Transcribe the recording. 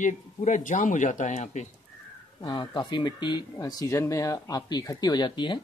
ये पूरा जाम हो जाता है यहाँ पे, काफ़ी मिट्टी सीज़न में आपकी इकट्ठी हो जाती है।